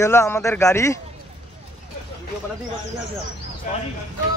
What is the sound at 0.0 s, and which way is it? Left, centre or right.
Speech, centre.